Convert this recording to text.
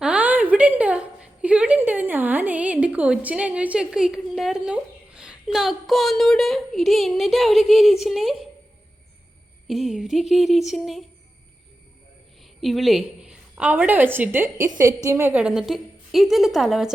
ആ ഇവിടെ ഉണ്ടോ, ഇവിടെ ഉണ്ടോ? ഞാനേ എന്റെ കൊച്ചിനെ അന്വേഷിച്ചൊക്കെ ഉണ്ടായിരുന്നു. നക്കോന്നൂടെ ഇത് എന്നിട്ടാ അവിടെ കയറിച്ചിനെ, ഇത് എവിടെ കയറിച്ചിനെ? ഇവളേ അവിടെ വെച്ചിട്ട് ഈ സെറ്റിമേ കിടന്നിട്ട് ഇതിൽ തല വെച്ച.